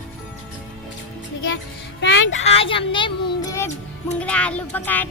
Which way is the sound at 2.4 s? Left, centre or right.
Centre.